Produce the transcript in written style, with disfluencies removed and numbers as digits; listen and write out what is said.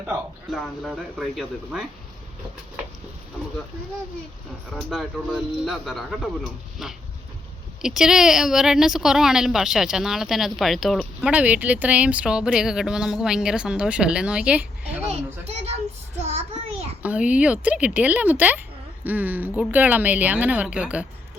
കേട്ടോ. ആഞ്ചലയുടെ ട്രേക്കകത്ത് ഇടുന്നേ. നമുക്ക് റെഡ് ആയിട്ടുള്ളതെല്ലാം തരാം കേട്ടോ പൊന്നു. ഇച്ചിരി റെഡ്നെസ് കുറവാണേലും പറിച്ചു വെച്ചാൽ നാളെ തന്നെ അത് പഴുത്തോളും. നമ്മുടെ വീട്ടിൽ ഇത്രയും സ്ട്രോബെറി ഒക്കെ കിട്ടുമ്പോൾ നമുക്ക് ഭയങ്കര സന്തോഷമല്ലേ? നോക്കിയേ. അയ്യോ, ഒത്തിരി കിട്ടിയല്ലേ മുത്തേ. ഗുഡ് ഗേൾ അമേലി, അങ്ങനെ പറിക്കി വെക്ക്.